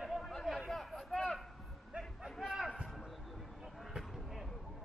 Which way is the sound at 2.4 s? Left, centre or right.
Centre.